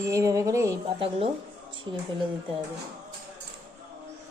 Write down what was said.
এইভাবে করে এই পাতাগুলো ছিঁড়ে ফেলে দিতে হবে।